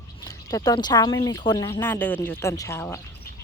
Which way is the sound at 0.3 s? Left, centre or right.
Centre.